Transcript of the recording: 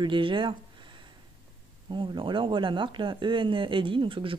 Légère. Bon, là on voit la marque, là, ENLI, donc je